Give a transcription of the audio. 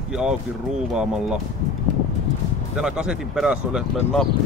Auki ruuvaamalla. Täällä kasetin perässä on nappi.